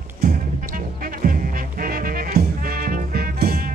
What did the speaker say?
(no speech)